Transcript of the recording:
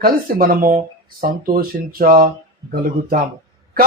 కలిసి మనము సంతోషించగలుగుతాము.